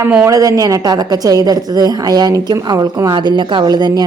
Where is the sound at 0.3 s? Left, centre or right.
Right.